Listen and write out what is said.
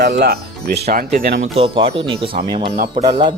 అల్లా విశ్రాంతి దినముతో పాటు నీకు సమయం ఉన్నప్పుడల్లా.